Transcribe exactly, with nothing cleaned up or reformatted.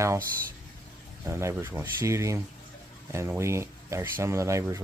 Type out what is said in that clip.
House, and the neighbor's gonna shoot him. And we, there's some of the neighbors.